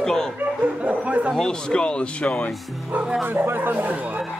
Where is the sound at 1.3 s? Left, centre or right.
Centre.